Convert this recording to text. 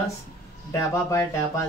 Daba by daba.